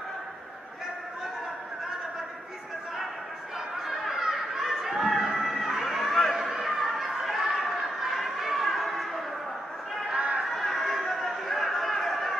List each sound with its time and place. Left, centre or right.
3.8 s a sound: centre
6.3 s chatter: centre
10.1 s chatter: right
10.5 s chatter: centre